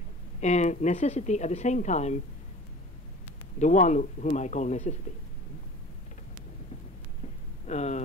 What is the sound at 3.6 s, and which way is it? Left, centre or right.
Speech, left.